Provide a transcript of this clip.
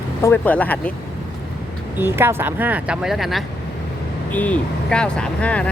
ต้องไปเปิดรหัสนี้ E 935จำไว้แล้วกันนะ E 935นะ